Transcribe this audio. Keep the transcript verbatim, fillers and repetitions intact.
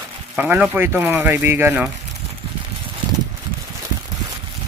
Pang ano po ito mga kaibigan, no?